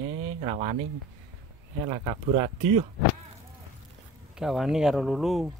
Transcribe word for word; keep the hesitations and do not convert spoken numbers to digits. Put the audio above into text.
Eh, rawani. Ya lah kabur adi yo. Gak wani karo Lulu.